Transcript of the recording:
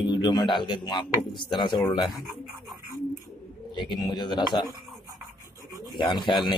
Video में डाल के दूँ आपको कि किस तरह से उड़ रहा है, लेकिन मुझे ज़रा सा ध्यान ख्याल नहीं।